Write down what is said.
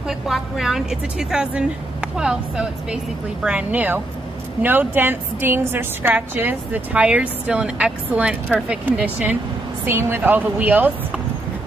Quick walk around. It's a 2012, so it's basically brand new. No dents, dings, or scratches. The tire's still in excellent, perfect condition. Same with all the wheels.